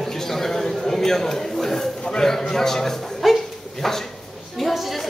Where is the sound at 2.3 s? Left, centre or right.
Centre.